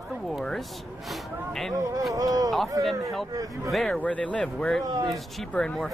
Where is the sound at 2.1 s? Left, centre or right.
Right.